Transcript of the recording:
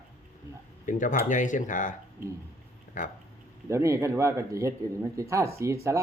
เป็นเจ้าภาพใหญ่เซียนขา ครับ เดี๋ยวนี้กันว่าก็สิเฮ็ดอยู่นี่ มันสิทาสีศาลา